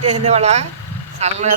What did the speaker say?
చేసింది వాళ్ళ చల్లగా.